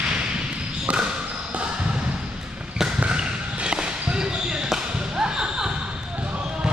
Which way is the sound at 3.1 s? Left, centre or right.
Right.